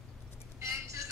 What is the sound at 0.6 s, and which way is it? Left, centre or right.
Vehicle, right.